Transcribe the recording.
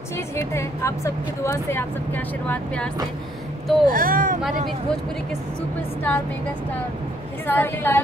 चीज हिट है आप सबकी दुआ से, आप सबके आशीर्वाद प्यार से। तो हमारे बीच भोजपुरी के superstar mega star Khesari Lal.